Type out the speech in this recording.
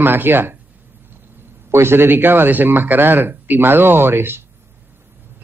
Magia, pues se dedicaba a desenmascarar timadores.